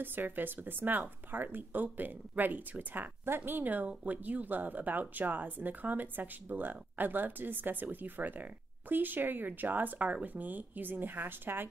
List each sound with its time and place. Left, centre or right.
0.0 s speech: right